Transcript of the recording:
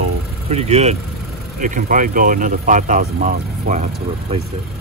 Pretty good. It can probably go another 5,000 miles before I have to replace it.